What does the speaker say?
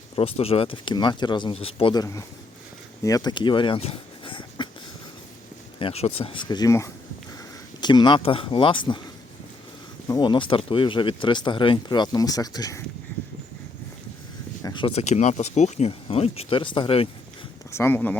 Просто живете в кімнаті разом з господарем. Є такий варіант. Якщо це, скажімо, кімната власна, ну, воно стартує вже від 300 гривень в приватному секторі. Якщо це кімната з кухнею, ну і 400 гривень. Так само вона.